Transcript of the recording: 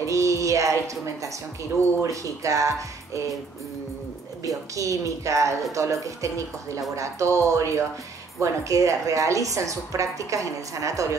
Instrumentación quirúrgica, bioquímica, todo lo que es técnicos de laboratorio, bueno, que realizan sus prácticas en el sanatorio.